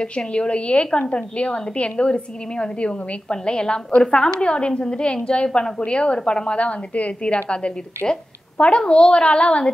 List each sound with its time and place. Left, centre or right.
0.0 s a woman's voice: left
7.4 s a woman's voice: left